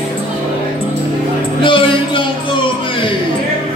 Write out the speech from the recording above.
No, you don't fool me.